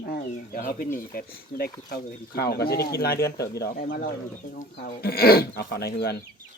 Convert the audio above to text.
แม่น เดี๋ยวเฮาเป็นหนี้ก็ได้คือเขาก็สิ ข้าวก็สิได้กินหลายเดือนเติบอยู่ดอก ได้มา 100 หนึ่งก็เป็นของเขา เอาเข้าในเฮือน